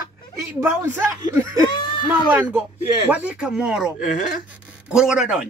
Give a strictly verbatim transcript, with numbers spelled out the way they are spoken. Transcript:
I- Bouncer ma wan go. Yes. Wadhi kamoro. Eh. Koro wadwa donjo.